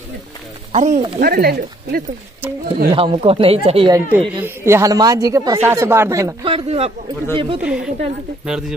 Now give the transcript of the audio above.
अरे अरे ले लो, ले तो। ये हमको नहीं चाहिए आंटी, ये हनुमान जी के प्रसाद से बांट देना। बांट दो आप, ये तो नहीं डाल दीजिए।